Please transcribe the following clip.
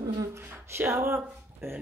Shower.